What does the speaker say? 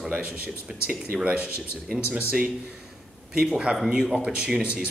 Relationships, particularly relationships of intimacy. People have new opportunities.